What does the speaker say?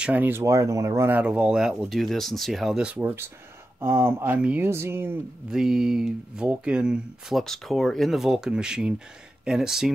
Chinese wire, and then when I run out of all that, we'll do this and see how this works. I'm using the Vulcan Fluxcore in the Vulcan machine, and it